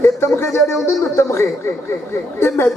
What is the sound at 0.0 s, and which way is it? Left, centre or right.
Music, left.